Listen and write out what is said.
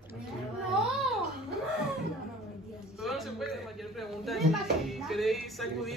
No. Todo no se puede. Cualquier pregunta, si queréis acudir.